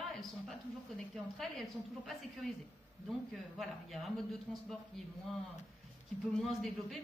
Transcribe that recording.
Elles ne sont pas toujours connectées entre elles et elles ne sont toujours pas sécurisées. Donc voilà, il y a un mode de transport qui peut moins se développer.